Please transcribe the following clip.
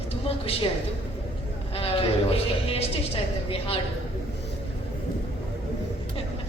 ತುಂಬ ಖುಷಿ ಆಯಿತು. Very much. ಎಷ್ಟು ಇಷ್ಟ ಆಯ್ತು ನಿಮಗೆ ಹಾಡು?